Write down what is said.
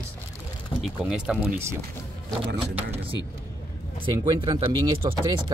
Y con esta munición, ¿no? Sí. Se encuentran también estos tres.